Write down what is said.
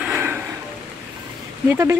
Dito.